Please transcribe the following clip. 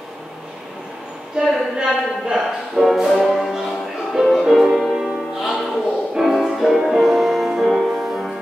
Not cool.